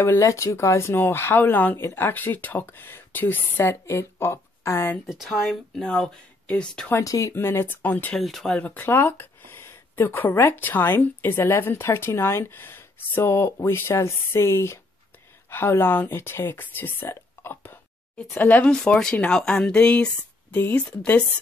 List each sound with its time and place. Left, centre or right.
0.0 s speech: left
5.0 s speech: centre
5.8 s speech: centre
7.0 s speech: left
7.3 s speech: left
8.2 s speech: centre
8.5 s speech: centre
8.8 s speech: left
18.7 s speech: centre